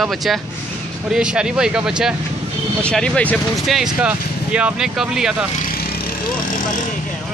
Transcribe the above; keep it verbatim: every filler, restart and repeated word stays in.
बच्चा है और ये शहरी भाई का बच्चा है और शहरी भाई से पूछते हैं इसका, ये आपने कब लिया था? दो हफ्ते पहले लेके आया हूँ।